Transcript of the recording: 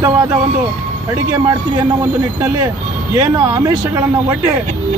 ಒಂದು ಅಡುಗೆ ಮಾಡ್ತೀವಿ ಅನ್ನೋ ಒಂದು ನಿಟ್ಟಿನಲ್ಲಿ ಏನೋ ಆಮಿಷಗಳನ್ನು ಒಡ್ಡಿ.